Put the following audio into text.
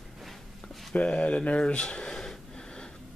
Bed, and there's